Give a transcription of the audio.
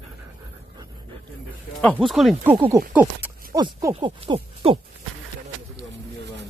Ah, who's calling? Go, go, go, go. Oh, go, go, go, go.